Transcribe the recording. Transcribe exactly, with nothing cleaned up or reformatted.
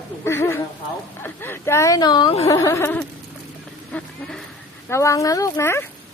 จะให้น้อง ระวังนะลูกนะ